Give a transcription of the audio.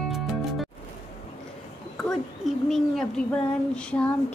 Good evening everyone. शाम।